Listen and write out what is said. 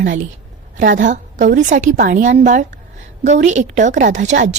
म्हणाली, राधा, गौरीसाठी पाणी आण बाळ. गौरी एकटक राधाच्या आजी.